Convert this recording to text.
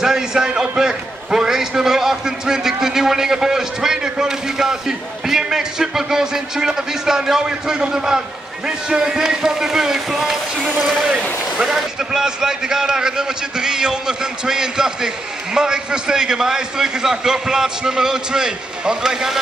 Zij zijn op weg voor race nummer 28, de Nieuwelingen Boys, tweede kwalificatie. BMX Supercross in Chula Vista, nou weer terug op de baan. Monsieur Dirk van den Burg, plaats nummer 1. We gaan de plaats lijkt te gaan naar het nummertje 382. Mark Verstegen, maar hij is teruggezakt door plaats nummer 2. Want wij gaan naar